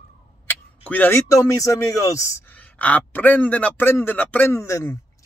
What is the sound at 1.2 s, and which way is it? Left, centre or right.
Speech, left.